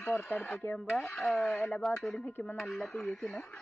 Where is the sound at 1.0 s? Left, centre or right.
Centre.